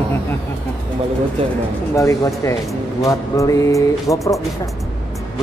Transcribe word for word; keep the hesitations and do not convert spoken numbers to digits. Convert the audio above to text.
Kembali goceng, Bang. Kembali goceng. Buat beli GoPro bisa.